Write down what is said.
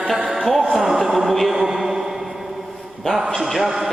Tak kocham tego mojego babcię, dziadka.